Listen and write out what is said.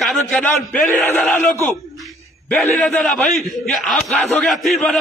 कानून के नाम बेली नहीं देना लोग को, बेल ही नहीं देना भाई। ये आप घात हो गया 3 महीने।